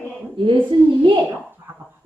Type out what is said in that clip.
예수님이.